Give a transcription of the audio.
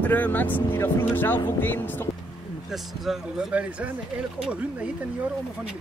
Mensen die dat vroeger zelf ook deden, stop. Dus wij zeggen eigenlijk alle groenten die je eet in een jaar allemaal van hier.